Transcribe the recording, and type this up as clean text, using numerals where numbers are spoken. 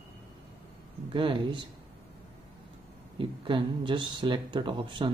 Guys, you can just select that option.